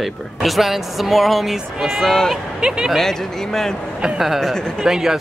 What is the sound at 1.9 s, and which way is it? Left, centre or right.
Speech, centre.